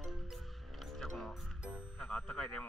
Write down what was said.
じゃあこのなんかあったかいレモン。